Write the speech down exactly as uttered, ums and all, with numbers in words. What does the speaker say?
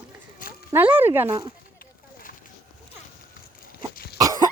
நல்லா இருக்கானா?